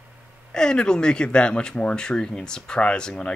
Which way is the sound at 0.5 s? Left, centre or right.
Centre.